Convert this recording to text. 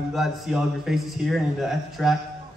I'm glad to see all of your faces here and at the track.